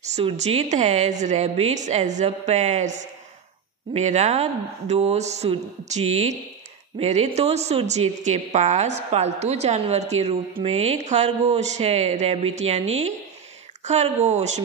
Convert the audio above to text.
Surjit has rabbits as a pets. मेरे दोस्त सुरजीत के पास पालतू जानवर के रूप में खरगोश है। रैबिट यानी खरगोश।